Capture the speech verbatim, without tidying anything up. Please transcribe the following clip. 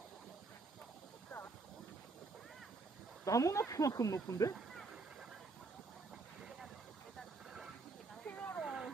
나무 높이만큼 높은데?